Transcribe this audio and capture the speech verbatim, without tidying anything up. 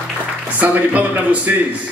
Salva de palmas para vocês.